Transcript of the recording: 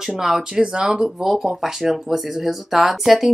Continuar utilizando, vou compartilhando com vocês o resultado. Se a